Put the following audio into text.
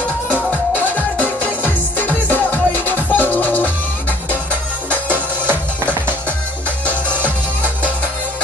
Kader tek tek kesti bize aynı fatura.